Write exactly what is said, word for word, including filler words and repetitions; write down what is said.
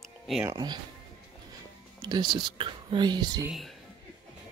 Yeah. This is crazy.